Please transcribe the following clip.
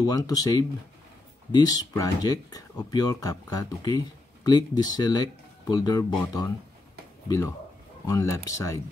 You want to save this project of your CapCut, okay? Click the select folder button below on left side.